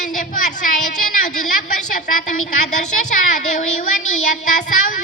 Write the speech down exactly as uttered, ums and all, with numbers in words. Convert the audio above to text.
संजय पवार. शाळेचे नाव जिल्हा परिषद प्राथमिक आदर्श शाळा, देवळी वणी. इयत्ता सहावी.